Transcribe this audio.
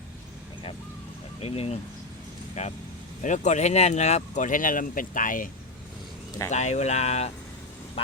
นะครับกดนิดนึง ครับแล้วกดให้แน่นนะครับ กดให้แน่นแล้วมันเป็นไต เป็นไตเวลา